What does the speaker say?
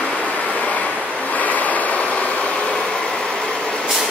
(no speech)